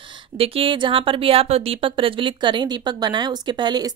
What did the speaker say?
देखिए, जहाँ पर भी आप दीपक प्रज्वलित करें, दीपक बनाएं, उसके पहले इस